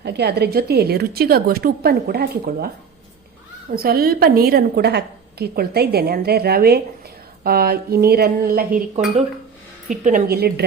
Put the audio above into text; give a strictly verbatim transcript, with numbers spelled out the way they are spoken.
ಹಾಗೆ ಅದರ ಜೊತೆಯಲ್ಲಿ ರುಚಿಗಾಗುವಷ್ಟು ಉಪ್ಪನ್ನು ಕೂಡ ಹಾಕಿಕೊಳ್ಳುವ. ಒಂದು ಸ್ವಲ್ಪ ನೀರನ್ನು ಕೂಡ ಹಾಕಿಕೊಳ್ತಾ ಇದ್ದೇನೆ. ಅಂದರೆ ರವೆ ಈ ನೀರನ್ನೆಲ್ಲ ಹೀರಿಕೊಂಡು ಹಿಟ್ಟು ನಮಗೆ ಇಲ್ಲಿ ಡ್ರೈ.